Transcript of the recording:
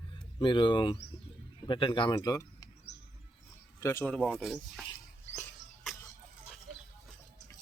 మీరు పెట్టండి కామెంట్లో. టేస్ట్ కూడా బాగుంటుంది.